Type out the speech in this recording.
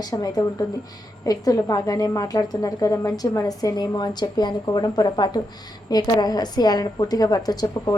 అయితే ఉంటుంది. వ్యక్తులు బాగానే మాట్లాడుతున్నారు కదా, మంచి మనస్సేనేమో అని చెప్పి అనుకోవడం పొరపాటు. మీ యొక్క రహస్యాలను పూర్తిగా వారితో చెప్పుకోవడం.